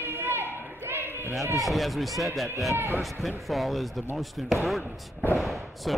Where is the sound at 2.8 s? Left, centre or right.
Right.